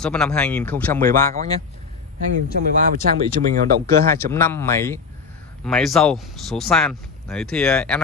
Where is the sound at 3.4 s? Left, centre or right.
Right.